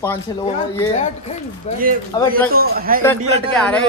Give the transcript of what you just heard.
5-6 लोगों का ये अबे ये तो है ट्रक पलट के आ रहा है।